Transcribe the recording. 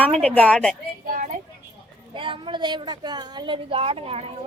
ഡാമിന്റെ ഗാർഡൻ. നമ്മളിത് ഇവിടെ നല്ലൊരു ഗാർഡൻ ആണ്.